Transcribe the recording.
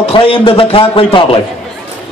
Proclaimed the Conch Republic.